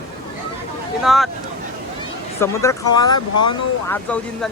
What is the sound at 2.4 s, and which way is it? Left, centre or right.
Speech, centre.